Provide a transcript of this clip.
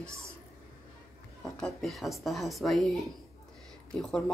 فقط بیخسته هست و این خرما.